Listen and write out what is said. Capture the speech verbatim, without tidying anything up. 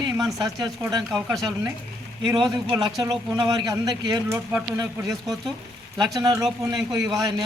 మనం సర్చ్ చేసుకోవడానికి అవకాశాలు ఉన్నాయి. ఈ రోజు ఇప్పుడు లక్ష లోపు ఉన్న వారికి అందరికీ ఏ లోటుపాట్లు ఉన్నా ఇప్పుడు చేసుకోవచ్చు. లక్షన్నర లోపు ఉన్న ఇంకో ఈ వా-